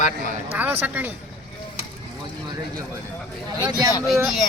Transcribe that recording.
હાલો ચટણી.